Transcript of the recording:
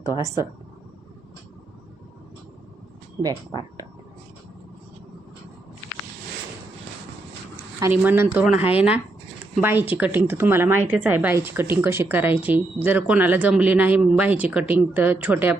तो असं back part. आणि मग नंतरून आहे ना बाहीची कटिंग, तर तुम्हाला माहितीच आहे बाहीची कटिंग कशी करायची. जर कोणाला जमली नाही बाहीची कटिंग तर छोट्या.